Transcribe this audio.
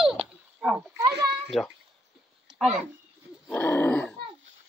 आओ। जाओ। आ जाओ।